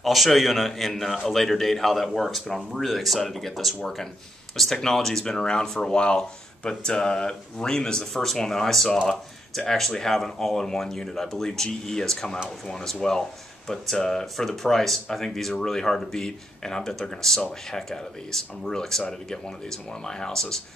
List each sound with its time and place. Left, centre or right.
0.0 s a man's voice: centre